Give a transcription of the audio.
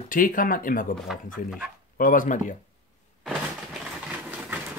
Tee kann man immer gebrauchen, finde ich. Oder was meint ihr?